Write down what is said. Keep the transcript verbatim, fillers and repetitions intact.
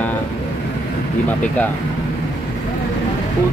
lima P K.